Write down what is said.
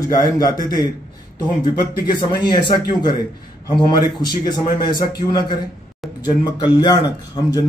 गायन गाते थे, तो हम विपत्ति के समय ही ऐसा क्यों करें? हम हमारे खुशी के समय में ऐसा क्यों ना करें? जन्म कल्याणक, हम जन्म।